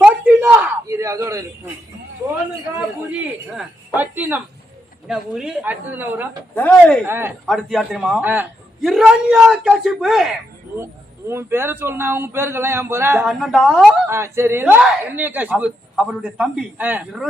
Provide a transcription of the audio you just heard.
பட்டினம். இரு, அதோட இரு. சோனுகாபுரி பட்டினம். என்ன ஊரு? அடுத்தது என்ன ஊரு? டேய், அடுத்து யார் தெரியுமா? இரண்யா கசிப்பு. உன் பேரை சொன்னா உன் பேருக்கெல்லாம் ஏன் போற? என் அண்ணன்டா. சரி, என்ன கசிப்பு? அவருடைய தம்பி.